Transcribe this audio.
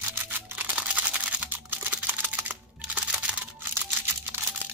(no speech)